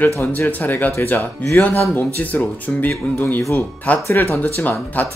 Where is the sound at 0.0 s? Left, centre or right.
Left.